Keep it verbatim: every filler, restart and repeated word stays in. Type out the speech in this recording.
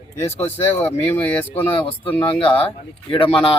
వేసుకొస్తే మేము వేసుకొని వస్తున్నాగా ఈడ మన.